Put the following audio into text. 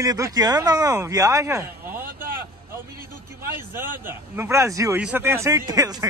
Mini Duque anda ou não? Viaja? É, anda, é o Mini Duque mais anda. No Brasil, isso eu tenho certeza.